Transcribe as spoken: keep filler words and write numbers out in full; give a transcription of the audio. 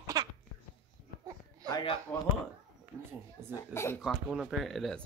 I got, well, hold on. Let me see. Is it, is the clock going up there? It is.